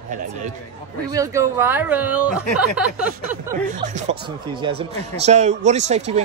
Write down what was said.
Hello, Luke. We will go viral. Lots of enthusiasm. So, what is SafetyWing?